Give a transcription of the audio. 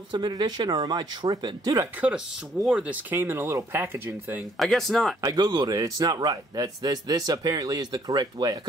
Ultimate Edition, or am I tripping? Dude, I could have swore this came in a little packaging thing. I guess not. I googled it. It's not right. This apparently is the correct way. I could